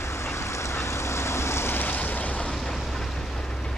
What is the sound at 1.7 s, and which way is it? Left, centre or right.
Waves, left.